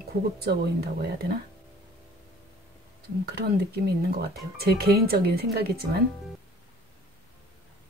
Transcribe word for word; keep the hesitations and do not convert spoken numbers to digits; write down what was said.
고급져 보인다고 해야 되나? 좀 그런 느낌이 있는 것 같아요. 제 개인적인 생각이지만.